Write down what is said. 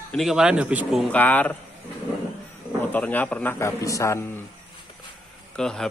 Ini kemarin habis bongkar motornya, pernah kehabisan.